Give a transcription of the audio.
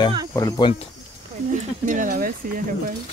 Por el puente. Mira la vez si ya se fue.